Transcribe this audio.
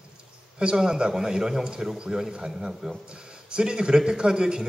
회전한다거나 이런 형태로 구현이 가능하고요. 3D 그래픽 카드의 기능.